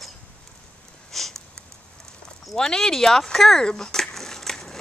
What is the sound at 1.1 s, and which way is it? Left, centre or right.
Sniff, centre.